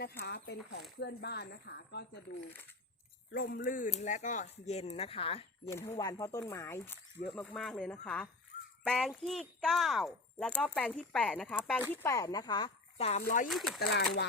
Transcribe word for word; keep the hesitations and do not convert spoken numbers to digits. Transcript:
นะคะเป็นของเพื่อนบ้านนะคะ ก็จะดู ร่มรื่นและก็เย็นนะคะ เย็นทั้งวันเพราะต้นไม้เยอะมากๆเลยนะคะ แปลงที่ เก้า แล้วก็แปลงที่ แปด นะคะ แปลงที่ แปด นะคะ สามร้อยยี่สิบ ตารางวา